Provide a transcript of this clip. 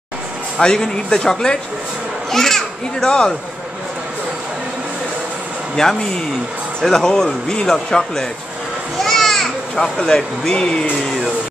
Are you going to eat the chocolate? Yeah. Eat it all. Yummy. There's a whole wheel of chocolate. Yeah. Chocolate wheel.